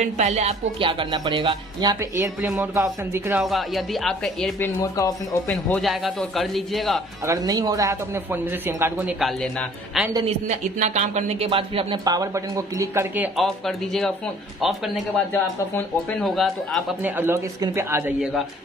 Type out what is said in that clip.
पहले आपको क्या करना पड़ेगा, यहाँ पे एयरप्लेन मोड का ऑप्शन दिख रहा होगा। यदि आपका एयरप्लेन मोड का ऑप्शन ओपन हो जाएगा तो कर लीजिएगा, अगर नहीं हो रहा है तो अपने फोन में से सिम कार्ड को निकाल लेना। एंड then इतना काम करने के बाद फिर अपने पावर बटन को क्लिक करके ऑफ कर दीजिएगा फोन। ऑफ करने के बाद जब आपका फोन ओपन होगा तो आप अपने लॉक स्क्रीन पे आ जाइएगा।